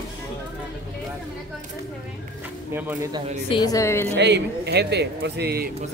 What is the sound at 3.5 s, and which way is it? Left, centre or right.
Speech, centre.